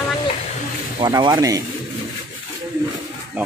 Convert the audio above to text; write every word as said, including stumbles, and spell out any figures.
Warna-warni.